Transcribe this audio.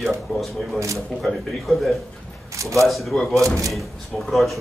Iako smo imali napuhane prihode. U 22. godini smo u proračunu